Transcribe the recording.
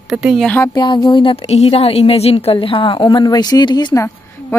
तो ते यहाँ पे आ गए होही ना, तो यही रहा इमेजिन कर ले। हाँ, ओमन वैसे ही रहिस ना।